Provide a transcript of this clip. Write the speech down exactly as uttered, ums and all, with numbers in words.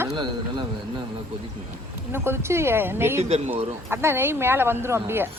நல்லா நல்லா என்ன நல்லா கொதிக்கணும். இன்னும் கொதிச்சு நெய் கெட்டித்தன்மை வரும். அதான் நெய் மேலே வந்துடும் அப்படியே.